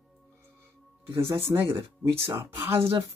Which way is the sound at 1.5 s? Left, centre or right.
Right.